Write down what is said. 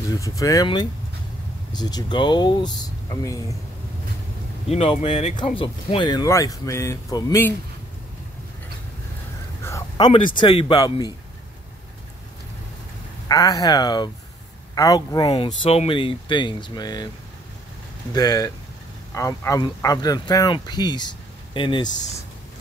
Is it your family? Is it your goals? I mean, you know, man, it comes a point in life, man. For me, I'm going to just tell you about me. I have outgrown so many things, man, that I've done found peace in this.